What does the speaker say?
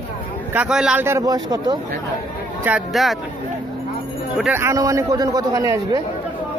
কাকা, ওই লালটার বয়স কত? 4 দাঁত। ওটার আনুমানিক ওজন কতখানি আসবে?